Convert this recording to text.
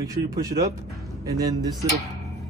Make sure you push it up, and then this little